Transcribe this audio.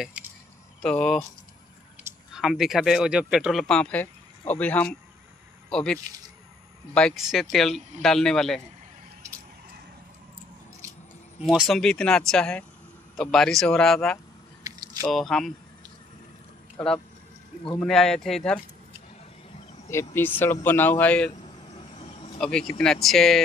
तो हम दिखाते वो जो पेट्रोल पंप है, अभी हम अभी बाइक से तेल डालने वाले हैं। मौसम भी इतना अच्छा है, तो बारिश हो रहा था तो हम थोड़ा घूमने आए थे इधर। ये पिच सड़क बना हुआ है, अभी कितने अच्छे।